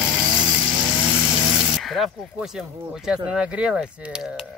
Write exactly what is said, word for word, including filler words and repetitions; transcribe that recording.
Травку косим, вот сейчас она нагрелась.